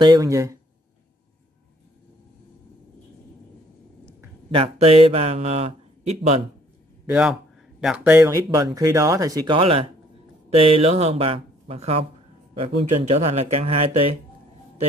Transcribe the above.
T bằng gì? Đặt T bằng x bình, được không? Đặt T bằng x bình, khi đó thầy sẽ có là T lớn hơn bằng 0 và phương trình trở thành là căn 2T. T.